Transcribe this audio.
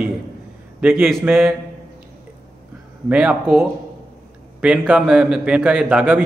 देखिए इसमें मैं आपको पेन का ये धागा भी।